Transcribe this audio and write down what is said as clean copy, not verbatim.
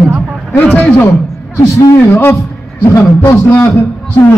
En dat zijn ze ook. Ze studeren af, ze gaan een pas dragen, ze worden